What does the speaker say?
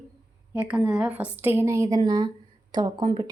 ಯಾಕಂದ್ರೆ ಫಸ್ಟಿಗೆ ಇದನ್ನು ತೊಳ್ಕೊಂಬಿಟ್ಟು.